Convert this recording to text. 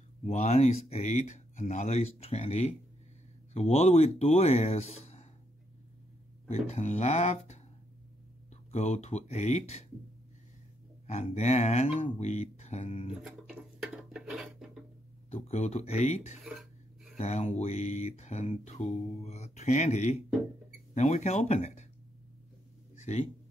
One is 8, another is 20. So what we do is we turn left to go to 8, and then we turn to go to 8, then we turn to 20, then we can open it. See?